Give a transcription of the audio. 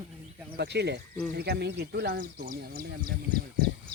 പക്ഷേ ഇല്ലേ, എനിക്ക് ആ മീൻ കിട്ടൂലെന്ന് തോന്നി. അതുകൊണ്ട് ഞാൻ പിന്നെ വിളിക്കാതെ.